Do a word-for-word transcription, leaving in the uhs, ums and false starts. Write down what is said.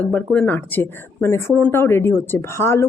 একবার করে নাড়ছে, মানে ফোড়নটাও রেডি হচ্ছে ভালো।